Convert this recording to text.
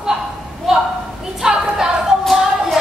What? We talk about a lot of